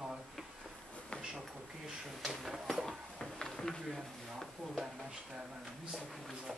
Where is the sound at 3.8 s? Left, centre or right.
Centre.